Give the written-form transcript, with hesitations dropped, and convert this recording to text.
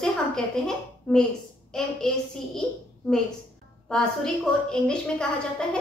उसे हम कहते हैं मेस, MACE, mess. बांसुरी को इंग्लिश में कहा जाता है।